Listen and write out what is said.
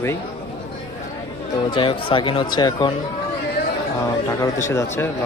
তো যাই হোক, সাকিন হচ্ছে এখন ঢাকার উদ্দেশ্যে যাচ্ছে।